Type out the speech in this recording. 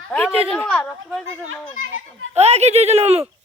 কিছু হইতো না। ও কিছু হইতো না মামু।